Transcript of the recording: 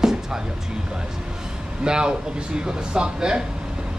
It's entirely up to you guys. Now, obviously you've got the sub there.